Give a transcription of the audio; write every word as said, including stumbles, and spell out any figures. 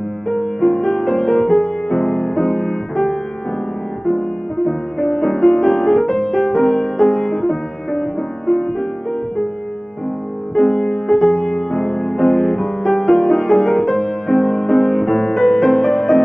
(no speech)